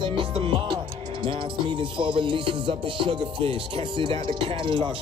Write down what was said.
They missed the mark. Now it's meetings for releases up at Sugarfish. Cast it out the catalog.